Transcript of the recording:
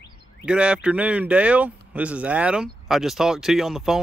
Good afternoon, Dale. This is Adam. I just talked to you on the phone.